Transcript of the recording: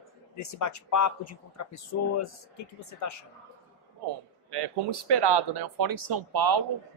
Desse bate-papo, de encontrar pessoas, o que que você está achando? Bom, é como esperado, né? O Fórum em São Paulo,